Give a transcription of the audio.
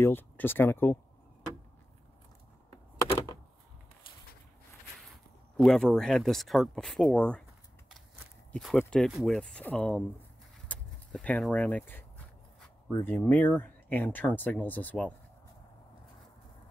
Which is kind of cool. Whoever had this cart before equipped it with the panoramic rearview mirror and turn signals as well.